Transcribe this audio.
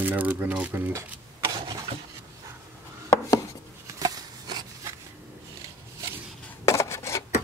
Never been opened.